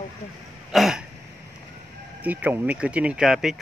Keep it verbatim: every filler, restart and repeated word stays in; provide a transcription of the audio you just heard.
Ý trồng mấy cái tin cha bé.